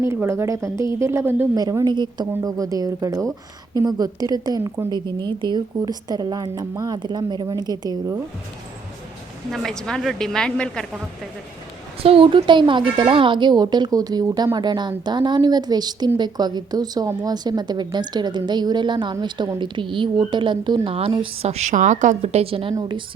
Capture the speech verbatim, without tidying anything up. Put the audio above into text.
ಇಲ್ಲಿ ಒಳಗಡೆ ಬಂದೆ. ಇದೆಲ್ಲ ಬಂದು ಮೆರವಣಿಗೆಗೆ ತೊಗೊಂಡೋಗೋ ದೇವ್ರುಗಳು, ನಿಮಗೆ ಗೊತ್ತಿರುತ್ತೆ ಅಂದ್ಕೊಂಡಿದ್ದೀನಿ. ದೇವ್ರು ಕೂರಿಸ್ತಾರಲ್ಲ ಅಣ್ಣಮ್ಮ, ಅದೆಲ್ಲ ಮೆರವಣಿಗೆ ದೇವರು. ನಮ್ಮ ಯಜಮಾನ್ರು ಡಿಮ್ಯಾಂಡ್ ಮೇಲೆ ಕರ್ಕೊಂಡು ಹೋಗ್ತಾ ಇದ್ದಾರೆ. ಸೊ ಊಟದ ಟೈಮ್ ಆಗಿತ್ತಲ್ಲ, ಹಾಗೆ ಹೋಟೆಲ್ಗೆ ಹೋದ್ವಿ ಊಟ ಮಾಡೋಣ ಅಂತ. ನಾನಿವತ್ತು ವೆಜ್ ತಿನ್ನಬೇಕಾಗಿತ್ತು. ಸೊ ಅಮಾವಾಸ್ಯೆ ಮತ್ತು ವೆಡ್ನೆಸ್ಡೇ ಇರೋದ್ರಿಂದ ಇವರೆಲ್ಲ ನಾನ್ ವೆಜ್ ತೊಗೊಂಡಿದ್ರು. ಈ ಹೋಟೆಲ್ ಅಂತೂ ನಾನು ಸ ಶಾಕ್ ಆಗಿಬಿಟ್ಟೆ ಜನ ನೋಡಿ.